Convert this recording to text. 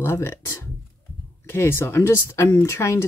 Love it. Okay, so I'm trying to